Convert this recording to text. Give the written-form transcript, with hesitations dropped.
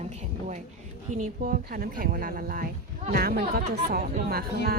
น้ำแข็งด้วย ทีนี้พวกธารน้ำแข็งเวลาละลาย น้ำมันก็จะเซาะลงมาข้างล่าง